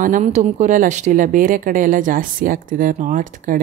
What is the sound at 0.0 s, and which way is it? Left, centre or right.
Speech, right.